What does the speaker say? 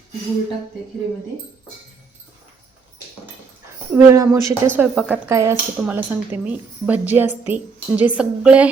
गूळ टाकते खिरीमध्ये. वेळ अमावस्येच्या स्वयंपाकात काय असतं तुम्हाला सांगते मी. भजी असते, म्हणजे सगळ्या.